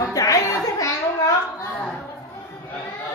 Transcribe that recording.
Chạy xếp hàng luôn không?